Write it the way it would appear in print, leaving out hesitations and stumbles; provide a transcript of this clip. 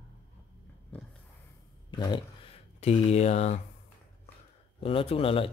Đấy, thì nói chung là loại.